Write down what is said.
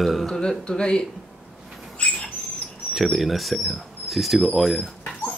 To let it. Check the inner sac. See, still got oil.